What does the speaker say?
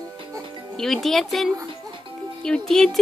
You dancing? You dancing?